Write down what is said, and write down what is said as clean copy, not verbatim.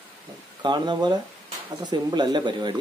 കാണുന്ന പോലെ അത്ര സിമ്പിളല്ല പരിപാടി.